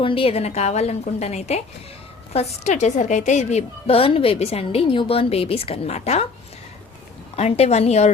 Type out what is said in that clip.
ఏదైనా కావాలనుకుంటానైతే ఫస్ట్ వచ్చేసరికి అయితే ఇవి బర్న్ బేబీస్ అండి, న్యూ బర్న్ బేబీస్కి అనమాట. అంటే 1 ఇయర్.